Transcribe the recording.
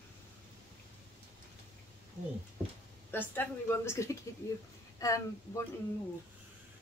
That's definitely one that's going to keep you wanting more.